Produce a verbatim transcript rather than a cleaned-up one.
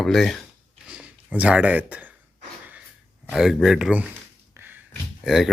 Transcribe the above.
आपले झाडं आहेत. हा एक बेडरूम या इकडे.